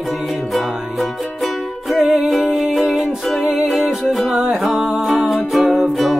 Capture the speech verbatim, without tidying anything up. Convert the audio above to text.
Delight. Green sleeves is my heart of gold.